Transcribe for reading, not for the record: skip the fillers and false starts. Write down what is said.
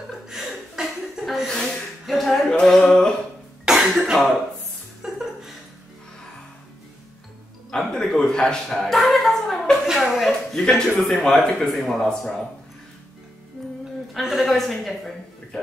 Okay, your turn. Cards. I'm gonna go with hashtag. Damn it, that's what I wanted to go with. You can choose the same one. I picked the same one last round. I'm gonna go with something different. Okay.